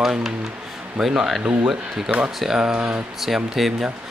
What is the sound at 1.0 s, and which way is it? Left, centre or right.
Speech, centre.